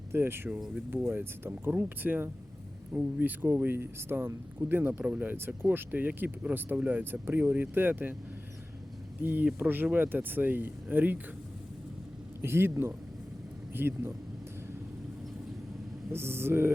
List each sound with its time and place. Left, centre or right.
0.1 s speech: right
9.2 s speech: right
12.4 s speech: right
16.1 s speech: right